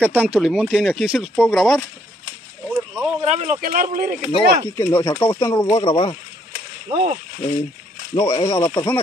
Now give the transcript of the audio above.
¿Qué tanto limón tiene aquí? ¿Sí los puedo grabar? No, grábelo aquel árbol, mire, que está allá. No, aquí que no, si al cabo usted no lo voy a grabar. No. No, a la persona.